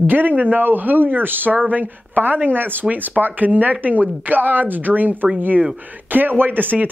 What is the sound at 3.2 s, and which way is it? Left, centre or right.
Speech, right.